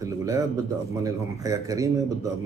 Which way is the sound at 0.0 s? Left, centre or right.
Centre.